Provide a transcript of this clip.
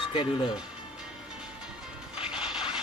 Scheduler.